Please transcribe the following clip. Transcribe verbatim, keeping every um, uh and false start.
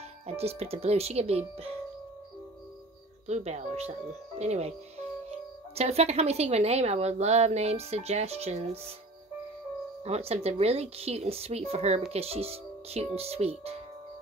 I just put the blue. She could be Bluebell or something. Anyway, so if you can help me think of a name, I would love name suggestions. I want something really cute and sweet for her because she's cute and sweet.